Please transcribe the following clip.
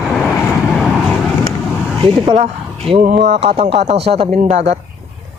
Pwede pala, yung mga katang-katang sa tabi ng dagat.